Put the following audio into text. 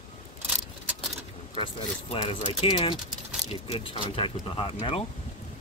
Press that as flat as I can, get good contact with the hot metal.